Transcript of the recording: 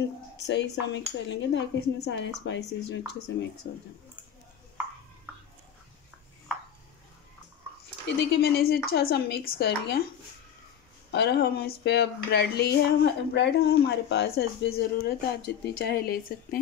सही सा मिक्स कर लेंगे ताकि इसमें सारे स्पाइसेस जो अच्छे से मिक्स हो जाए। ये देखिए मैंने इसे अच्छा सा मिक्स कर लिया और हम इस पर अब ब्रेड ली है। ब्रेड हमारे पास हस्बे ज़रूरत, आप जितनी चाहे ले सकते हैं।